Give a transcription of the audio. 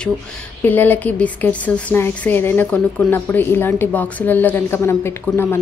పిల్లలకి biscuits, snacks ఏదైనా కొనుక్కున్నప్పుడు ఇలాంటి బాక్సులలో కనుక మనం పెట్టుకున్నాం.